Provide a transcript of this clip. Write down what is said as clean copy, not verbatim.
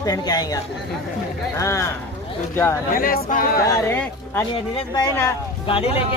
पहन के आएंगे आप। हाँ, जा रहे। आणि नीलेश भाई ना गाड़ी लेके।